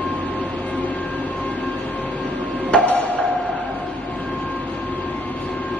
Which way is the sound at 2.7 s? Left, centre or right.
Left.